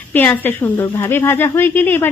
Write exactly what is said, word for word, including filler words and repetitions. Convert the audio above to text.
পেঁয়াজটা সুন্দরভাবে ভাজা হয়ে গেলে এবার।